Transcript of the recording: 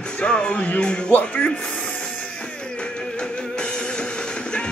Tell you what it's.